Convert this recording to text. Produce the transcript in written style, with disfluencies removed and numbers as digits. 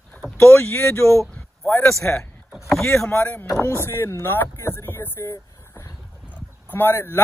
तो ये जो वायरस है ये हमारे मुंह से, नाक के ज़रिए से हमारे।